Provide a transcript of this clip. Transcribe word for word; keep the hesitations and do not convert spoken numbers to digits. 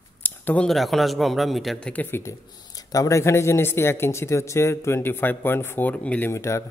তো বন্ধুরা, এখন আসবো আমরা মিটার থেকে ফিটে। তো আমরা এখানে জেনেছি এক ইঞ্চিতে হচ্ছে twenty five point four millimetre.